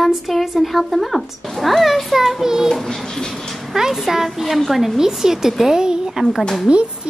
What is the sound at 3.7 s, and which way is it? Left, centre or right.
A woman's voice, centre.